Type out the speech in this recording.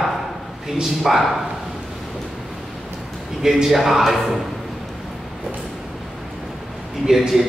平行板，一边接 RF，一边接。